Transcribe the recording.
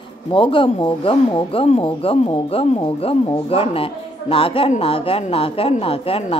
மொக மொக மொக மொக மொக மொக மொக ந நக நக நக நக.